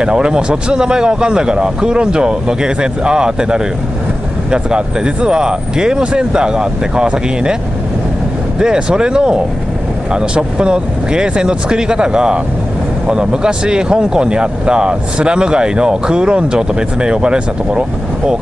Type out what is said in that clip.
な。俺もうそっちの名前が分かんないから、クーロン城のゲーセンってあーってなるやつがあって、実はゲームセンターがあって川崎にね。でそれのショップのゲーセンの作り方が、この昔香港にあったスラム街のクーロン城と別名呼ばれてたところを。